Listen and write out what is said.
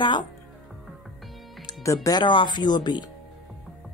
Out, the better off you will be.